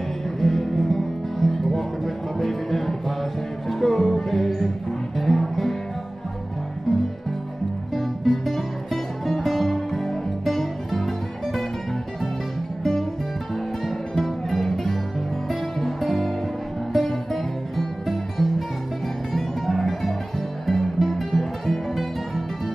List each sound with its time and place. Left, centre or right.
0.4 s music: centre
7.9 s music: centre
14.2 s music: centre